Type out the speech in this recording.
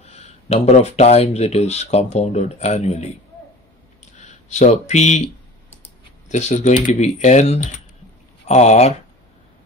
Number of times it is compounded annually. So P, this is going to be N R.